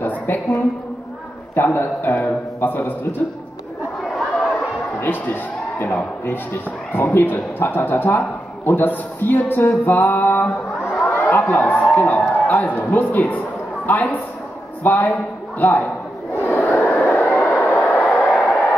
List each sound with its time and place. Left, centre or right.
0.3 s a man's voice: left
1.5 s a man's voice: left
4.0 s chatter: centre
5.0 s a man's voice: left
9.8 s music: left
11.1 s a man's voice: left
16.3 s a sound: left
16.8 s vehicle: left
18.2 s a sound: left